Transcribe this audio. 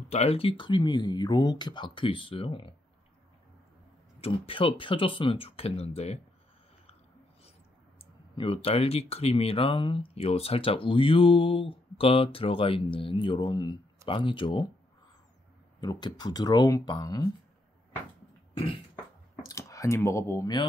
딸기 크림이 이렇게 박혀 있어요. 좀 펴줬으면 좋겠는데. 요 딸기 크림이랑 요 살짝 우유가 들어가 있는 요런 빵이죠. 이렇게 부드러운 빵. 한 입 먹어보면.